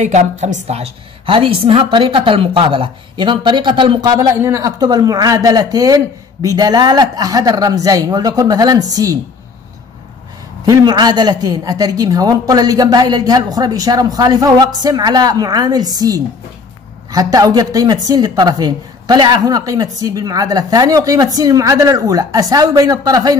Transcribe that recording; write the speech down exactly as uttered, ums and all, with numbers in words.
كم؟ خمسة عشر. هذه اسمها طريقة المقابلة. إذا طريقة المقابلة إننا أكتب المعادلتين بدلالة أحد الرمزين، ولنكن مثلا س في المعادلتين أترجمها وانقل اللي جنبها إلى الجهة الأخرى بإشارة مخالفة وأقسم على معامل س حتى أوجد قيمة س للطرفين. طلع هنا قيمة س بالمعادلة الثانية وقيمة س للمعادلة الأولى، أساوي بين الطرفين.